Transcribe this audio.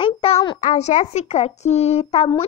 Então, a Jéssica, que tá muito